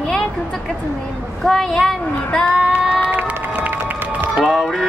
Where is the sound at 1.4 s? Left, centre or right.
Centre.